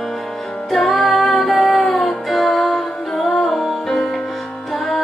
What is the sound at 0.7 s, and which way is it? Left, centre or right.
Music, centre.